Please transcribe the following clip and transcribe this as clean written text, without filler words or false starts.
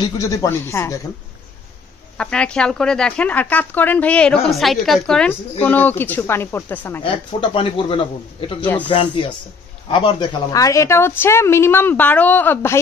Liquid জাতীয় পানি দিচ্ছি, দেখেন। আপনারা খেয়াল করে দেখেন। আর কাত করেন ভাইয়া, এরকম সাইড কাত করেন, কোনো কিছু পানি পড়তেছে না, এক ফোঁটা পানি পড়বে না বোন, এটার জন্য গ্যারান্টি আছে। আবার দেখালাম। আর এটা হচ্ছে মিনিমাম 12 ভাই।